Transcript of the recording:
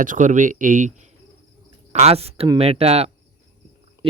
কাজ করবে এই আস্ক মেটা।